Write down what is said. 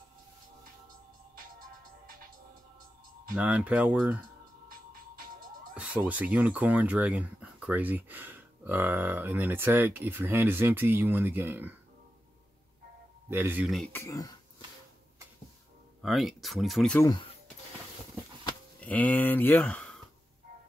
9 power. So it's a unicorn dragon. Crazy. And then attack. If your hand is empty, you win the game. That is unique. All right, 2022. And yeah.